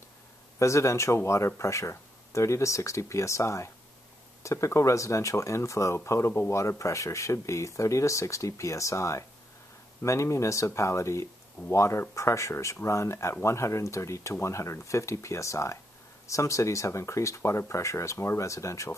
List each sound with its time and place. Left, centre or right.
0.6 s speech: left